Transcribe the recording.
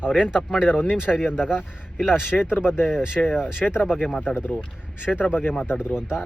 ಅವ್ರೇನು ತಪ್ಪು ಮಾಡಿದಾರೆ, ಒಂದು ನಿಮಿಷ ಇರಿ ಅಂದಾಗ, ಇಲ್ಲ ಕ್ಷೇತ್ರ ಬಗ್ಗೆ ಮಾತಾಡಿದ್ರು, ಕ್ಷೇತ್ರ ಬಗ್ಗೆ ಮಾತಾಡಿದ್ರು ಅಂತ.